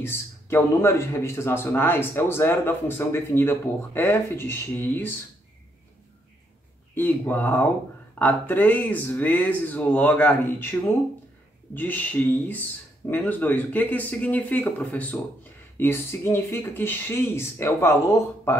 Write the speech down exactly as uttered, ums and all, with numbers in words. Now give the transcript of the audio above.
Que é o número de revistas nacionais, é o zero da função definida por f de x igual a três vezes o logaritmo de x menos dois. O que que isso significa, professor? Isso significa que x é o valor para